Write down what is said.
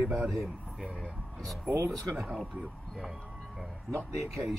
About him. That's all that's going to help you. Not the occasion.